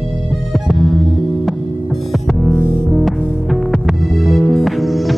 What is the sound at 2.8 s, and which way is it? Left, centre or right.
Music, centre.